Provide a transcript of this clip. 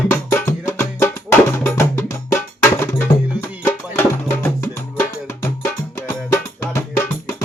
இறந்து இறுதி பயணம் செல்வதற்கு அந்த ரதம் காத்திருக்கு.